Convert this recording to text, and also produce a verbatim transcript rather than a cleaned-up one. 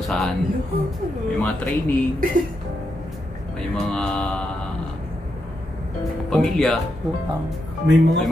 Saan may mga training, may mga pamilya, Utang. May mga